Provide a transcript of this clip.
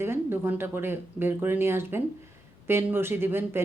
দেবেন, 2 ঘন্টা পরে বের করে নিয়ে আসবেন। প্যান বসিয়ে দেবেন।